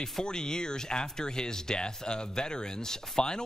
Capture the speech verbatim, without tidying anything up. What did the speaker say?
forty years after his death, a veteran's final.